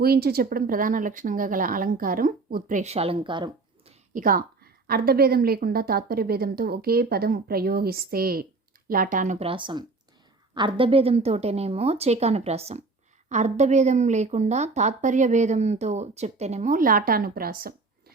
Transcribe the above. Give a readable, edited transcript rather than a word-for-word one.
ఊహించి చెప్పడం ప్రధాన లక్షణంగా గల అలంకారం ఉత్ప్రేక్ష అలంకారం. ఇక అర్ధభేదం లేకుండా తాత్పర్య భేదంతో ఒకే పదం ప్రయోగిస్తే లాటానుప్రాసం. అర్ధభేదంతోటేనేమో చేకానుప్రాసం. అర్ధభేదం లేకుండా తాత్పర్య భేదంతో చెప్తేనేమో లాటానుప్రాసం.